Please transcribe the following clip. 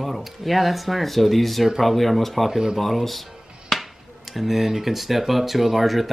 Bottle. Yeah, that's smart. So these are probably our most popular bottles. And then you can step up to a larger